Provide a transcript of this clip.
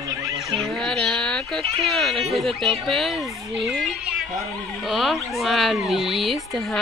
Caraca, cara, fez até o pezinho. Ó, uma lista.